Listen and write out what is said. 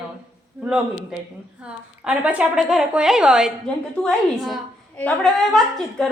Vlogging ટાઈપનું. અને પછી આપણે ઘરે કોઈ આવ્યા હોય, જેમ કે તું આવી છે, તો આપણે હવે વાતચીત.